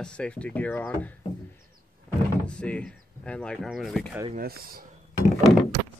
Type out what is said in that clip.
Safety gear on, as you can see, and like I'm gonna be cutting this.